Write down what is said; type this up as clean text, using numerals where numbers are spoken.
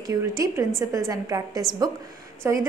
Security Principles and Practice book. So இது.